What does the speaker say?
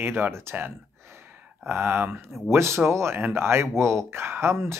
8 out of 10. Whistle and I Will Come.